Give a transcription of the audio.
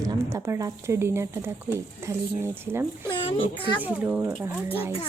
তারপর রাত্রে ডিনারটা দেখো, এক থালি নিয়েছিলাম। এতে ছিল রাইস।